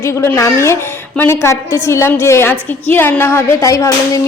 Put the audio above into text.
সবজিগুলো নামিয়ে মানে কাটতেছিলাম যে আজকে কি রান্না হবে, তাই ভাবলাম যে।